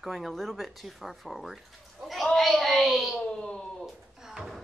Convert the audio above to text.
Going a little bit too far forward. Hey, hey, hey. Oh.